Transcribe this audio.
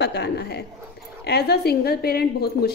पकाना है। As a single parent बहुत मुश्किल।